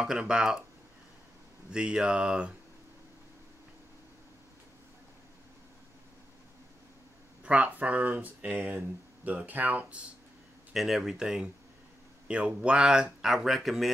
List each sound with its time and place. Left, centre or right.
0.0 s speech: centre
1.7 s speech: centre
7.4 s speech: centre
10.7 s speech: centre